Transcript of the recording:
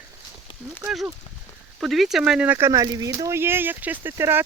Ну, кажу, подивіться, в мене на каналі відео є, як чистити.